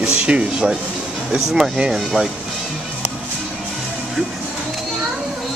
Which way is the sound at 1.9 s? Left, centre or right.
Centre.